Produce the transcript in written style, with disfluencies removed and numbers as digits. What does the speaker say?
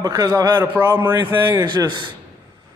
Because I've had a problem or anything. It's just